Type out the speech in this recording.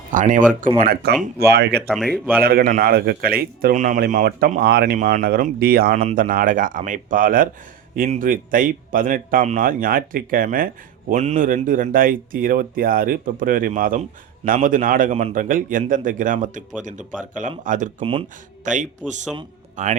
அனைவருக்கும் வணக்கம். வாழ்க தமிழ், வளர்கன நாடகக்கலை. திருவண்ணாமலை மாவட்டம் ஆரணி மாநகரம் டி ஆனந்த நாடக அமைப்பாளர். இன்று தை 18ஆம் நாள் ஞாயிற்றுக்கிழமை 1/2/2026 பிப்ரவரி மாதம். நமது நாடக மன்றங்கள் எந்தெந்த கிராமத்துக்கு போகுது என்று பார்க்கலாம். அதற்கு முன் தைப்பூசம்.